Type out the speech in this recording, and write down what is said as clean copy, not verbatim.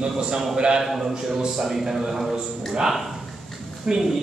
Noi possiamo operare con la luce rossa all'interno della camera oscura, quindi.